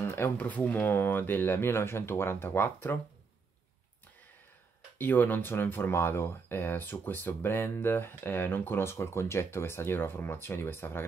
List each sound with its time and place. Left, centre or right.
0.0 s speech: left
4.9 s speech: left